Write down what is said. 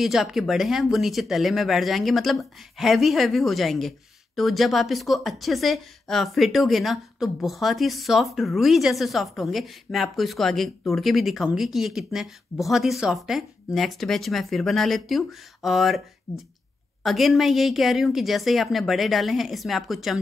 ये जो आपके बड़े हैं वो नीचे तले में बैठ जाएंगे, मतलब हैवी हैवी हो जाएंगे। तो जब आप इसको अच्छे से फेंटोगे ना तो बहुत ही सॉफ्ट, रुई जैसे सॉफ्ट होंगे। मैं आपको इसको आगे तोड़ के भी दिखाऊंगी कि ये कितने बहुत ही सॉफ्ट है। नेक्स्ट बैच मैं फिर बना लेती हूँ। और अगेन मैं यही कह रही हूँ कि जैसे ही आपने बड़े डाले हैं इसमें आपको